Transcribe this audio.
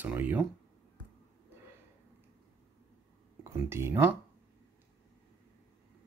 Sono io. Continua.